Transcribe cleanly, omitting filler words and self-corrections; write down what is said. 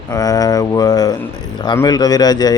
Samuel Raviraj.